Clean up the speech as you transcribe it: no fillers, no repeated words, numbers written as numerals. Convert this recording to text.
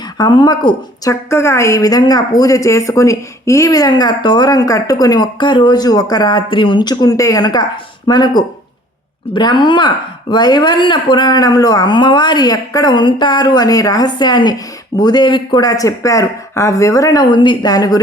అమ్మకు చక్కగా ఈ విధంగా పూజ చేసుకుని ఈ విధంగా తోరం కట్టుకుని ఒక్కరోజు ఒక రాత్రి ఉంచుకుంటే గనక మనకు బ్రహ్మ వైవర్ణ పురాణంలో అమ్మవారు ఎక్కడ ఉంటారు అనే రహస్యాన్ని భూదేవికి కూడా చెప్పారు. ఆ వివరణ ఉంది దాని గురించి.